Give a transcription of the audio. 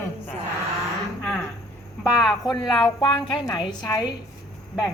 3 บ่าคนเรากว้างแค่ไหนใช้แบ่ง